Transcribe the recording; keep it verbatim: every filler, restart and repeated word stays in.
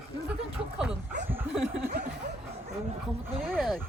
Zaten çok kalın. Koputluyor ya.